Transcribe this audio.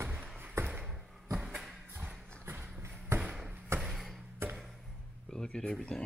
But look at everything.